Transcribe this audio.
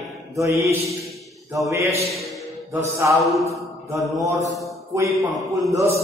The east, the west, the south, the north, કોઈ પણ કુલ 10.